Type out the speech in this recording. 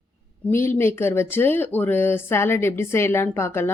Meal maker வச்சு ஒரு salad எப்படி செய்யலான்னு பார்க்கலாம்.